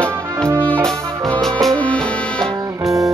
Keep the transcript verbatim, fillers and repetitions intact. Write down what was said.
(no speech)